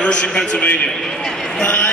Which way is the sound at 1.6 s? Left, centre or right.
Left.